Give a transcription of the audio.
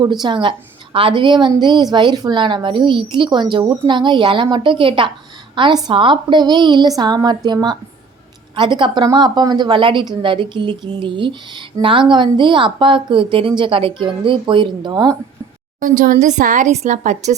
குடித்தாங்க. அதுவே வந்து வயிறு ஃபுல்லான மாதிரியும் இட்லி கொஞ்சம் ஊட்டினாங்க. இலை மட்டும் கேட்டாள், ஆனால் சாப்பிடவே இல்லை சாமர்த்தியமாக. அதுக்கப்புறமா அப்பா வந்து விளையாடிட்டு இருந்தார் கிள்ளி கிள்ளி. நாங்கள் வந்து அப்பாவுக்கு தெரிஞ்ச கடைக்கு வந்து போயிருந்தோம். கொஞ்சம் வந்து சாரீஸ்லாம் பர்ச்சேஸ்.